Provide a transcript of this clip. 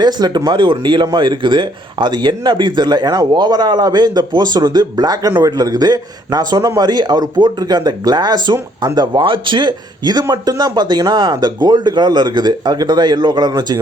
Bracelet மாதிரி ஒரு நீளமாக இருக்குது. அது என்ன அப்படின்னு தெரியல. ஏன்னா ஓவராலாகவே இந்த போஸ்டர் வந்து பிளாக் அண்ட் ஒயிட்டில் இருக்குது. நான் சொன்ன மாதிரி அவர் போட்டிருக்க அந்த கிளாஸும் அந்த வாட்சு இது மட்டும்தான் பார்த்தீங்கன்னா அந்த கோல்டு கலரில் இருக்குது. அது கிட்டத்தட்ட எல்லோ கலர்னு வச்சுங்களேன்.